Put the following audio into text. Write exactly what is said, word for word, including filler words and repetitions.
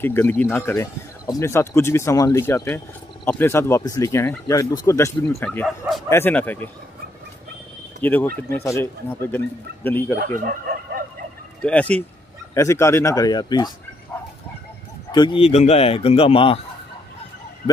गंदगी ना करें। अपने साथ कुछ भी सामान लेके आते हैं अपने साथ वापस लेके आएँ या उसको डस्टबिन में फेंकें, ऐसे ना फेंकें। ये देखो कितने सारे यहाँ पे गंद गंदगी कर रखी है। तो ऐसी ऐसे कार्य ना करें यार प्लीज़, क्योंकि ये गंगा है, गंगा माँ।